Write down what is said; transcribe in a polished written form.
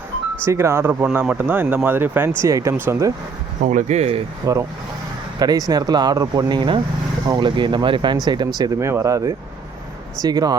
சீக்கிரம் ஆர்டர் பண்ணால் மட்டும்தான் இந்த மாதிரி ஃபேன்சி ஐட்டம்ஸ் வந்து உங்களுக்கு வரும். கடைசி நேரத்தில் ஆர்டர் பண்ணிங்கன்னா உங்களுக்கு இந்த மாதிரி ஃபேன்சி ஐட்டம்ஸ் எதுவுமே வராது. சீக்கிரம்.